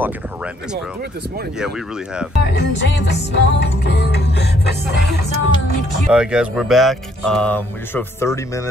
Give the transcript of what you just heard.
Fucking horrendous, bro. Do it this morning. Yeah, we really have. All right, guys, we're back. We just drove 30 minutes.